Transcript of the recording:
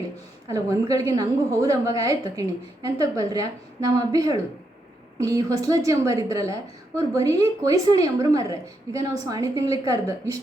ಅಲ್ಲ, ಒಂದ್ಗಳಿಗೆ ನನಗೂ ಹೌದು ಅಂಬಾಗ ಆಯ್ತು ಕಿಣಿ. ಎಂತಕ್ಕೆ ಬಲ್ರ್ಯಾ, ನಮ್ಮ ಅಬ್ಬಿ ಹೇಳು, ಈ ಹೊಸ್ಲಜ್ಜಿ ಅಂಬರಿದ್ರಲ್ಲ ಅವ್ರು ಬರೀ ಕೊಯ್ಸಣಿ ಅಂಬ್ರು ಮರ್ರೆ. ಈಗ ನಾವು ಸ್ವಾಣಿ ತಿಂಗ್ಳಿಗೆ ಕರ್ದು ಇಷ್ಟು.